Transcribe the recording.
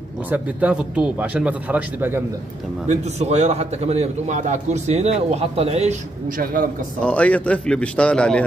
وثبتها في الطوب عشان ما تتحركش تبقى جامدة. تمام. بنت الصغيرة حتى كمان هي بتقوم قاعدة على الكرسي هنا وحاطه العيش وشغالة مكسرة. اي طفل بيشتغل عليها.